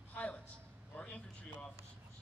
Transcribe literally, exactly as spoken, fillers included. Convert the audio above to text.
Pilots or infantry officers.